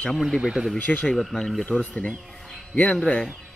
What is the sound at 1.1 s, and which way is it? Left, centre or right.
Speech, centre.